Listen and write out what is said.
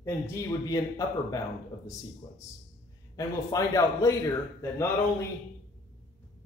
And D would be an upper bound of the sequence. And we'll find out later that not only